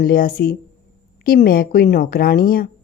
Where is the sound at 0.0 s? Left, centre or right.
Left.